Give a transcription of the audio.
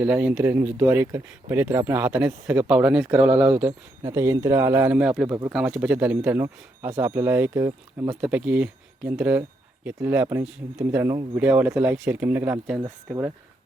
यंत्राद्वारे पहिले तर आपण हातानेच सगळं पावडानेच करावं लागलं होतं. आता यंत्र आलं आणि मग आपले भरपूर कामाची बचत झाली मित्रांनो. असं आपल्याला एक मस्तपैकी यंत्र घेतलेलं आहे आपण. तर मित्रांनो, व्हिडिओ आवडला तर like, share, comment करा, आमच्या चॅनलला सबस्क्राईब करा.